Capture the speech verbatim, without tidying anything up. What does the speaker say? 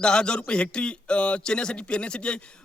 दहा हजार रुपये हेक्टरी अ, चण्यासाठी पेरण्यासाठी.